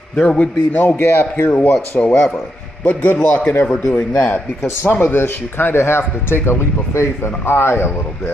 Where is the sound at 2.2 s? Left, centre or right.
Centre.